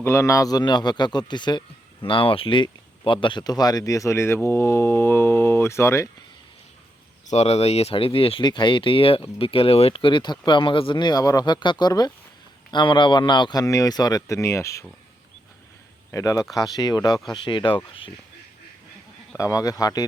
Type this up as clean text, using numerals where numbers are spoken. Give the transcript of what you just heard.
ওগুলো নেওয়ার জন্য অপেক্ষা করতেছে, নাও আসলি পদ্মা সেতু পাড়ি দিয়ে চলে যাবো ওই চরে। চরে যাইয়ে ছাড়ি দিয়ে আসলি খাইয়ে টাইয়ে বিকেলে ওয়েট করে থাকবে আমাদের জন্য, আবার অপেক্ষা করবে। আমরা আবার না ওখান নিয়ে ওই চরেতে নিয়ে আসবো। এটা হলো খাসি, ওটাও খাসি, এটাও খাসি। তা আমাকে ফাটি।